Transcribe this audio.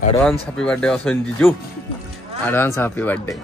Advance happy birthday Ashwin Jiju. Advance happy birthday.